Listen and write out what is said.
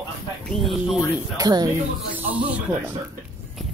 Because, hold on.